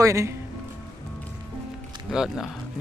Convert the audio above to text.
Ini. Lihat nah.